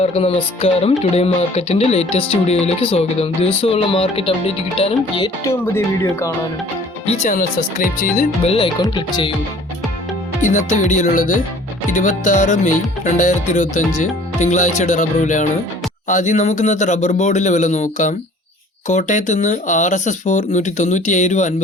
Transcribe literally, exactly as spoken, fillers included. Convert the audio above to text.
എല്ലാവർക്കും നമസ്കാരം. ടുഡേ മാർക്കറ്റിന്റെ ലേറ്റസ്റ്റ് വീഡിയോയിലേക്ക് സ്വാഗതം. ദിവസമുള്ള മാർക്കറ്റ് അപ്ഡേറ്റ് കിട്ടാനും ഏറ്റവും പുതിയ വീഡിയോ കാണാനും ഈ ചാനൽ സബ്സ്ക്രൈബ് ചെയ്ത് bell icon click ചെയ്യൂ. ഇന്നത്തെ വീഡിയോയിലുള്ളത് ഇരുപത്തി ആറ് മെയ് രണ്ടായിരത്തി ഇരുപത്തഞ്ച് തിങ്കളാഴ്ചയുടെ റബ്ബർ വിലയാണ്. ആദ്യം നമുക്ക് ഇന്നത്തെ റബ്ബർ ബോർഡിലെ വില നോക്കാം. കോട്ടയത്ത് നിന്ന് R S S four നൂറ്റി തൊണ്ണൂറ്റി ഏഴ് രൂപ അൻപത്.